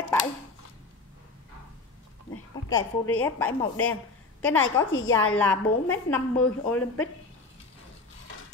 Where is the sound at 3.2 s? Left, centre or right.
Centre.